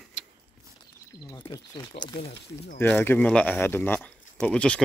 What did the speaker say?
Yeah, give him a letterhead and that. But we're just going.